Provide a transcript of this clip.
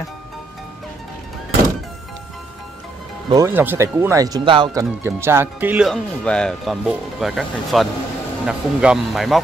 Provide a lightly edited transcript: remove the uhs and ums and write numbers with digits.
Đối với dòng xe tải cũ này, chúng ta cần kiểm tra kỹ lưỡng về toàn bộ về các thành phần là khung gầm, máy móc.